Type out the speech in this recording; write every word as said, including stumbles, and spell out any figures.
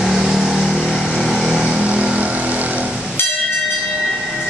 (no speech)